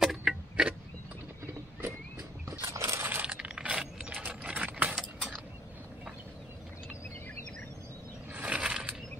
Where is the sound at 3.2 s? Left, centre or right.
Centre.